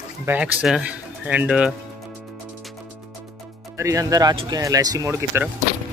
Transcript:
Bags हैं and ये अंदर आ चुके हैं LIC मोड़ की तरफ।